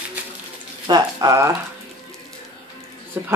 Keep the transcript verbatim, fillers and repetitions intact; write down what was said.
that are supposed